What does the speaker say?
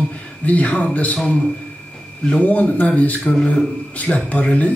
Vi hade som lån när vi skulle släppa release.